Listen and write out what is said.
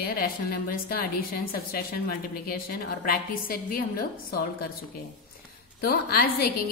Rational numbers का addition, subtraction, multiplication और practice set भी हम लोग सॉल्व कर चुके हैं। तो आज देखेंगे।